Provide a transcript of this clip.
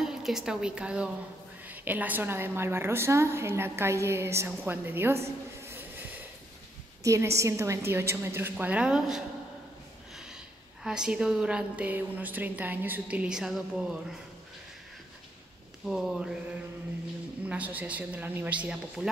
Que está ubicado en la zona de Malvarrosa, en la calle San Juan de Dios. Tiene 128 metros cuadrados. Ha sido durante unos 30 años utilizado por una asociación de la Universidad Popular.